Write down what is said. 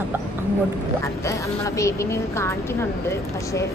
അപ്പം അങ്ങോട്ട് പോവാം. അത് നമ്മളെ ബേബിനെ കാണിക്കുന്നുണ്ട്, പക്ഷേ.